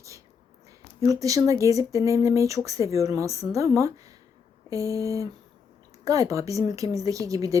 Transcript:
Yurt dışında gezip deneyimlemeyi çok seviyorum aslında ama galiba bizim ülkemizdeki gibi de.